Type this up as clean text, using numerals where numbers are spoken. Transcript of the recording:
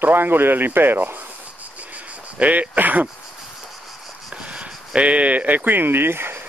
Angoli dell'impero. E quindi